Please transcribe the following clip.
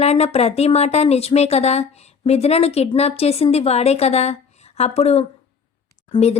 మాట్లాడిన ప్రతి మాట నిజమే కదా? మిథునను కిడ్నాప్ చేసింది వాడే కదా? అప్పుడు మిథున.